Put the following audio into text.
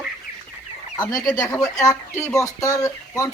আপনাকে দেখাবো একটি বস্তার।